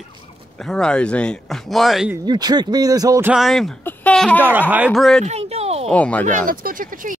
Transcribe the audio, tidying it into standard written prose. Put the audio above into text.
Her eyes ain't. Why? You tricked me this whole time? She's not a hybrid? I know. Come on, Oh my God. let's go trick or treat.